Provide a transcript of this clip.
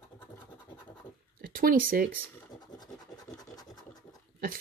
A 26, a